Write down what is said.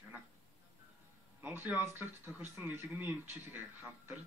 Байна. Монголын онцлогт тохирсон элэгний эмчилгээ, хавдар.